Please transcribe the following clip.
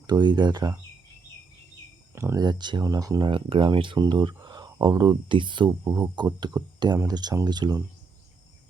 তো এই দাদা আমরা যাচ্ছি এখন। আপনারা গ্রামের সুন্দর অপরূপ দৃশ্য উপভোগ করতে করতে আমাদের সঙ্গে চলুন।